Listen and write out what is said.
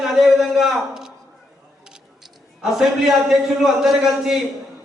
అదేవిధంగా అసెంబ్లీ అధ్యక్షులు అందరూ కలిసి.